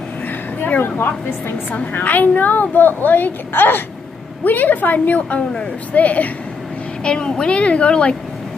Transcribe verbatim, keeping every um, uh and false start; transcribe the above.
We have to unlock this thing somehow. I know, but like, uh, we need to find new owners. They, and we need to go to like.